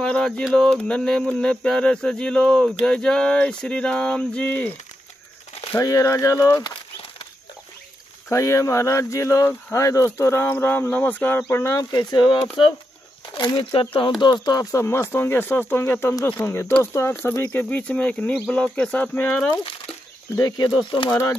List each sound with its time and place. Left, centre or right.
0.0 s speech: centre
0.6 s a sound: centre
5.8 s speech: left
8.3 s speech: left
11.8 s speech: left
13.4 s speech: left
14.2 s speech: left
14.7 s speech: left
17.5 s a sound: left
20.3 s speech: left